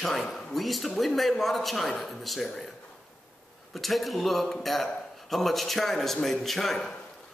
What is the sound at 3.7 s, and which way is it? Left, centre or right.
A man's voice, centre.